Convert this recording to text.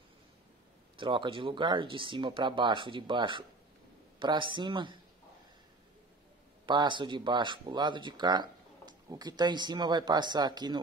Troca de lugar, de cima para baixo, de baixo para cima. Passo de baixo para o lado de cá. O que está em cima vai passar aqui.